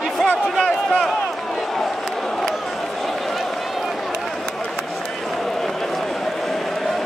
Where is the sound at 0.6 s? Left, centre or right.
Centre.